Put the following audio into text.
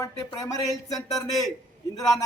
Primary health centre ని ఇందిరా.